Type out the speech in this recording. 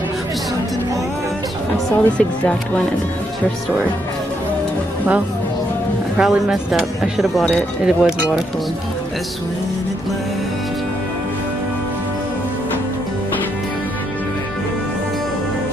I saw this exact one at the thrift store. Well, I probably messed up. I should have bought it. It was waterful. That's when it left.